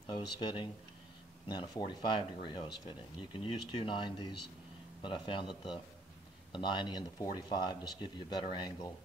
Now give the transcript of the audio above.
hose fitting and then a 45 degree hose fitting. You can use two 90s, but I found that the 90 and the 45 just give you a better angle.